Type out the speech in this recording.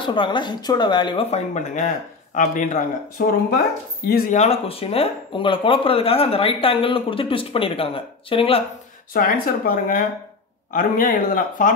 சொல்கிறாங்கன்னா ஹெச்சோட வேல்யூவை ஃபைண்ட் பண்ணுங்க அப்படின்றாங்க. ஸோ ரொம்ப ஈஸியான கொஸ்டின், உங்களை குழப்புறதுக்காக அந்த ரைட் ஆங்கிள்னு கொடுத்து ட்விஸ்ட் பண்ணியிருக்காங்க. சரிங்களா? ஸோ ஆன்சர் பாருங்க, அருமையாக எழுதலாம்.